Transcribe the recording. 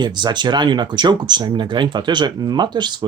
W zacieraniu na kociołku, przynajmniej na Grandfatherze, ma też swoje